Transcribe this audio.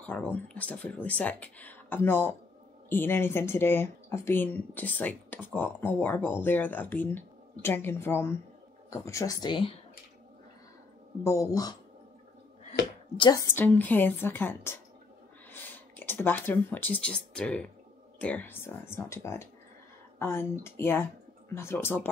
Horrible. I still feel really sick. I've not eaten anything today. I've been just like, I've got my water bottle there that I've been drinking from. Got my trusty bowl just in case I can't get to the bathroom, which is just through there, so it's not too bad. And yeah, my throat's all